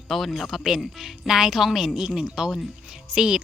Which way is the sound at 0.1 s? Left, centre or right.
Centre.